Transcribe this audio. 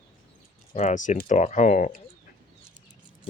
ว่าเส้นตอกเฮา